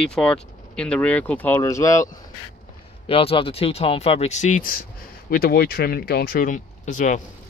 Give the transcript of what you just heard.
Port in the rear cup holder as well. We also have the two-tone fabric seats with the white trimming going through them as well.